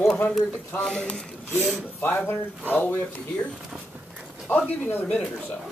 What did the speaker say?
400, the commons, the gym, the 500, all the way up to here. I'll give you another minute or so.